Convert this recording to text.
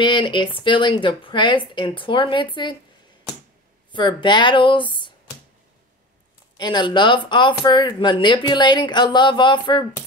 Is feeling depressed and tormented for battles and a love offer, manipulating a love offer.